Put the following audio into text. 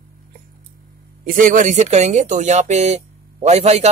इसे एक बार रीसेट करेंगे तो यहाँ पे वाईफाई का।